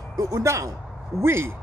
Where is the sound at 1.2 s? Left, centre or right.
Right.